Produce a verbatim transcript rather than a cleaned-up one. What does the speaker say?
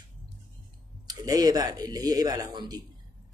اللي هي بقى اللي هي إيه بقى العوامل دي؟